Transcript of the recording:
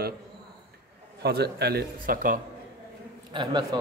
Hacı Əli Saka, Əhməd.